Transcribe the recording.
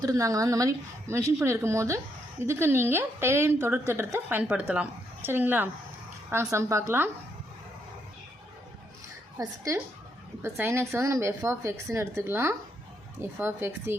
கொடுத்துருந்தாங்கன்னா, அந்த மாதிரி மென்ஷன் பண்ணியிருக்கும் போது இதுக்கு நீங்கள் டெய்லரின் தொடர் தேற்றத்தை பயன்படுத்தலாம். சரிங்களா? வாங்க சம் பார்க்கலாம். ஃபஸ்ட்டு இப்போ சைன் எக்ஸ் வந்து நம்ம எஃப் ஆஃப் எக்ஸ்னு எடுத்துக்கலாம். F of x.